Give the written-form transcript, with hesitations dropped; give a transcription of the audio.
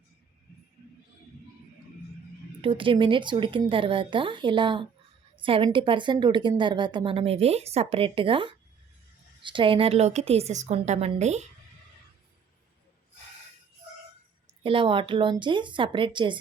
2-3 minutes ఉడికిన తర్వాత, ఇలా 70% ఉడికిన తర్వాత మనం ఇవి సపరేట్గా స్ట్రైనర్లోకి తీసేసుకుంటామండి. ఇలా వాటర్లోంచి సపరేట్ చేసి.